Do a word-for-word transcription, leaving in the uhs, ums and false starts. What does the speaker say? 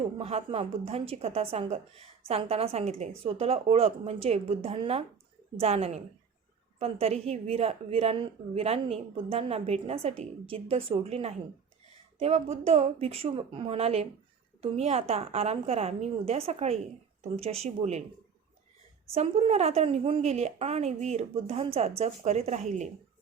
महात्मा बुद्धांची कथा सांग सांगताना सांगितले, स्वतःला ओळख म्हणजे बुद्धांना जाणणे. पण तरीही वीरा वीरां वीरांनी बुद्धांना भेटण्यासाठी जिद्द सोडली नाही. तेव्हा बुद्ध भिक्षू म्हणाले, तुम्ही आता आराम करा, मी उद्या सकाळी तुमच्याशी बोलेल. संपूर्ण रात्र निघून गेली आणि वीर बुद्धांचा जप करीत राहिले.